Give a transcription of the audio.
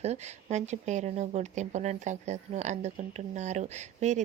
మంచి పేరును, గుర్తింపును అండ్ సక్సెస్ను అందుకుంటున్నారు. వీరి.